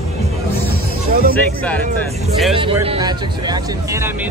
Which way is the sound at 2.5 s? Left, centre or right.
Centre.